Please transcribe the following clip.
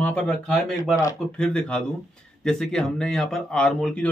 वहां पर रखा है, मैं एक बार आपको फिर दिखा दूं। जैसे कि हमने यहाँ पर आर्महोल की जो